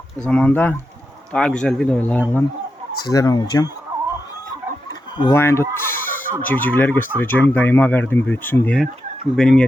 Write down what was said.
Zamanda daha güzel videolarla sizlerle olacağım. Wyandotte civcivleri göstereceğim. Dayıma verdim büyütsün diye. Çünkü benim